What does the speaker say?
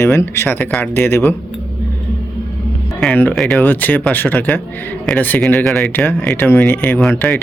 নেবেন, সাথে কার্ড দিয়ে দেব। অ্যান্ড এটা হচ্ছে 500 টাকা। এটা সেকেন্ডের কার্ড, এটা মিনি 1 ঘন্টা। এটা।